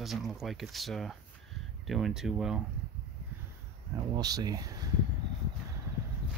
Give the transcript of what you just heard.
Doesn't look like it's doing too well. We'll see.